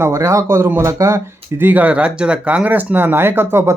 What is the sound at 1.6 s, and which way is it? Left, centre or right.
Speech, centre.